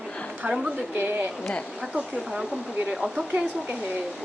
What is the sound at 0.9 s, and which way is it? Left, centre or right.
Speech, right.